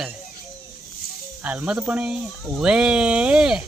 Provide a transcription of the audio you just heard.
હાલમાં તો પણ ઓવે.